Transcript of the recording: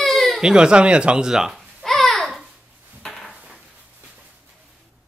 苹果上面的虫子啊。嗯。